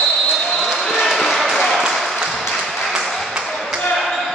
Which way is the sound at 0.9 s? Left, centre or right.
Centre.